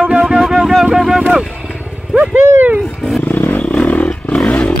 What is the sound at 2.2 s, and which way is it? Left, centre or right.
Speech, right.